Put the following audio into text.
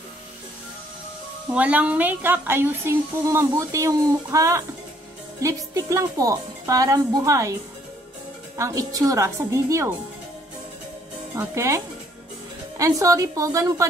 Walang makeup, ayusin po mabuti yung mukha. Lipstick lang po, para buhay ang itsura sa video. Okay? And sorry po, ganun pa.